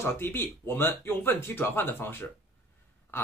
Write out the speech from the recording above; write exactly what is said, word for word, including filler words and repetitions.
少 D B？我们用问题转换的方式。啊。